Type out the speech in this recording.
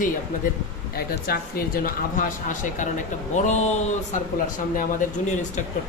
আপনাদের একটা চাকরির জন্য আভাস আসে, কারণ একটা বড় সার্কুলার সামনে আমাদের জুনিয়র ইনস্ট্রাক্টর।